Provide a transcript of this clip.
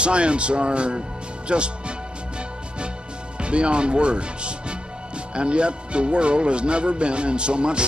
Science are just beyond words. And yet the world has never been in so much